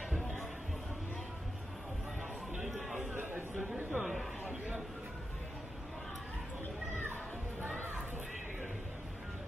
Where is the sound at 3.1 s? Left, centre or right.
Right.